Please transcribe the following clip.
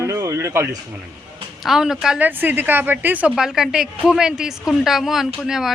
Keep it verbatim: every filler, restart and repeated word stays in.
Video call చేసుకోమనండి. అవును, colours ఇది కాబట్టి. సో బల్క్ అంటే ఎక్కువ మేము తీసుకుంటాము అనుకునే వాళ్ళు.